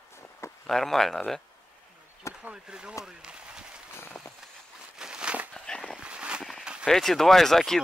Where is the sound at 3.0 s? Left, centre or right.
Centre.